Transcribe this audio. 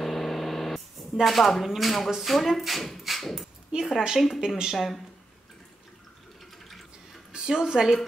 Добавлю немного соли и хорошенько перемешаю. Все, заливка.